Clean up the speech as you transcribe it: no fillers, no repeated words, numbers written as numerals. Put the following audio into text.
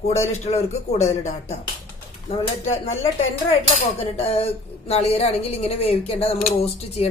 കൂടുതൽ ഇഷ്ടമുള്ളവർക്ക് കൂടുതൽ ഇടാം കേട്ടോ. നമ്മൾ നല്ല ടെൻഡർ ആയിട്ടുള്ള കോക്കനട്ട് നാളികേരാണെങ്കിൽ ഇങ്ങനെ വേവിക്കേണ്ട, നമ്മൾ റോസ്റ്റ് ചെയ്യണം.